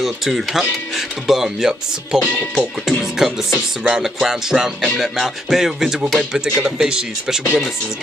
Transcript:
Huh? Bum, yup, so poco, poco, twos, cover, surround, a crown, shroud, eminent mount, pay visual way, particular facies, special grimaces.